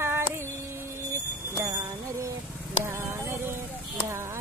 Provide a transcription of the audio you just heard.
रे धान रे धान रे धान.